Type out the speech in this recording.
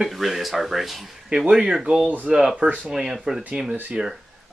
It really is heartbreaking. Okay, what are your goals personally and for the team this year?